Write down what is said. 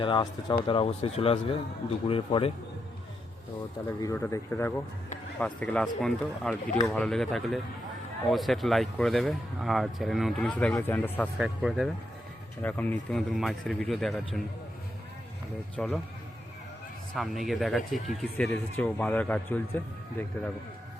যারা আসতে চাও তারা অবশ্যই চলে আসবে দুপুরের পরে। তো তাহলে ভিডিওটা দেখতে থাকো ফার্স্ট থেকে লাস্ট পর্যন্ত। আর ভিডিও ভালো লেগে থাকলে অবশ্যই একটা লাইক করে দেবে, আর চ্যানেলে নতুন এসে থাকলে চ্যানেলটা সাবস্ক্রাইব করে দেবে এরকম নিত্য নতুন মাইক্সের ভিডিও দেখার জন্য। তাহলে চলো সামনে গিয়ে দেখাচ্ছি কী কী সেট এসেছে ও বাঁধার কাজ চলছে, দেখতে থাকো।